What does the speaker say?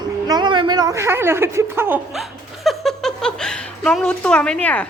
น้องทำไมไม่ร้องไห้เลยพี่เปา น้องรู้ตัวไหมเนี่ย